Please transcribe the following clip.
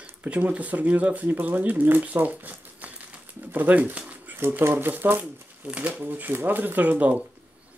Почему-то с организации не позвонили, мне написал продавец, что товар доставлен, вот я получил. Адрес даже дал.